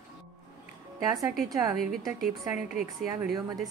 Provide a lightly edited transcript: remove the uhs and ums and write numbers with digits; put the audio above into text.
त्यासाठीच्या विविध टिप्स आणि ट्रिक्स या व्हिडिओमध्ये.